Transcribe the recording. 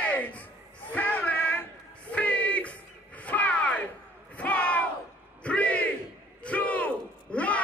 8, 7, 6, 5, 4, 3, 2, 1.